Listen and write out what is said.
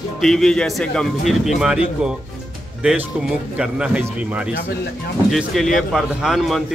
TB जैसे गंभीर बीमारी को देश को मुक्त करना है इस बीमारी से, जिसके लिए प्रधानमंत्री।